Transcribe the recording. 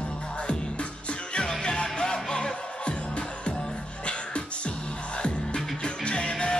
So you can move. Feel my love inside. You came.